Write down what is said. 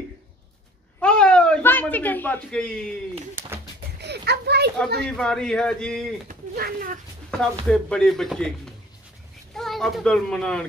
बच गई। बच गई। अभी बारी है जी सबसे बड़े बच्चे की, अब्दुल मनान।